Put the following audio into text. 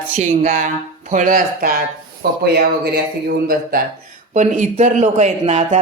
शेंगा, फळं असतात, पपया वगैरे असे घेऊन बसतात. पण इतर लोक आहेत ना, आता.